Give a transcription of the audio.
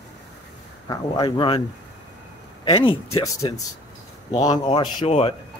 How I run any distance, long or short.